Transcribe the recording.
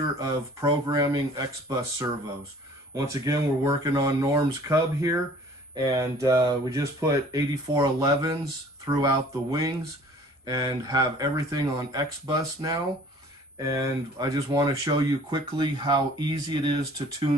Of programming XBus servos. Once again, we're working on Norm's Cub here, and we just put 8411s throughout the wings and have everything on XBus now. And I just want to show you quickly how easy it is to tune.